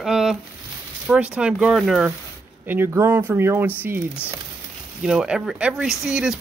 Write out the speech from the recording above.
First-time gardener and you're growing from your own seeds, you know, every seed is